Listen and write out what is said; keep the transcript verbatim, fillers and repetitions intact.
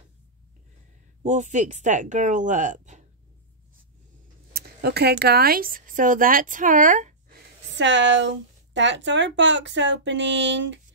We'll fix that girl up. Okay, guys, so that's her. So that's our box opening.